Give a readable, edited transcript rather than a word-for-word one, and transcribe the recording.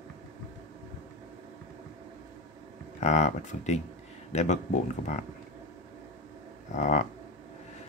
Đó, bất phương trình. Đây bậc 4 các bạn. Đó.